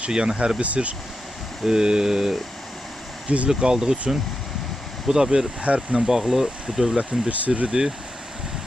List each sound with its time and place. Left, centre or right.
0.1 s speech: right
1.6 s speech: centre
3.2 s speech: right
3.6 s speech: right
6.2 s speech: centre
7.0 s speech: right
7.7 s speech: centre